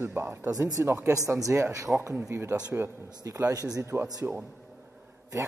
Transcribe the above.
Da sind Sie noch gestern sehr erschrocken, wie wir das hörten. Das ist die gleiche Situation. Wer